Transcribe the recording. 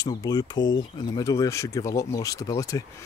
Blue pole in the middle there should give a lot more stability.